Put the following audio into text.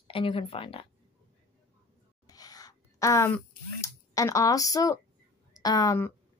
And you can find that. And also,